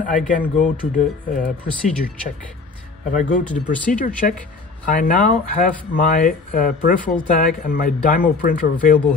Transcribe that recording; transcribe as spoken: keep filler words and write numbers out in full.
I can go to the uh, procedure check. If I go to the procedure check, I now have my uh, peripheral tag and my Dymo printer available.